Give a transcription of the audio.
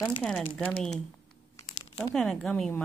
Some kind of gummy.